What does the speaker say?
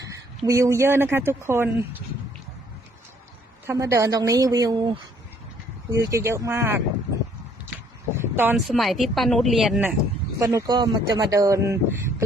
วิวเยอะนะคะทุกคน ถ้ามาเดินตรงนี้วิวจะเยอะมาก ตอนสมัยที่ป้านุชเรียนน่ะป้านุชก็จะมาเดิน